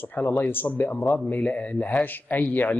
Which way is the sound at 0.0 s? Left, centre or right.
Left.